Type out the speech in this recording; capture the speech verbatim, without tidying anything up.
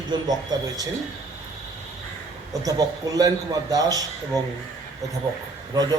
দুজন বক্তা রয়েছেন, অধ্যাপক কল্যাণ কুমার দাস এবং অধ্যাপক রজত।